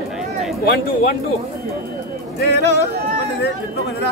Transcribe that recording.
1 2 1 2.